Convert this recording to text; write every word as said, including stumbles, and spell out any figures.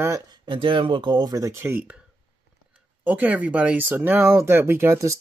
And then we'll go over the cape. Okay, everybody, so now that we got this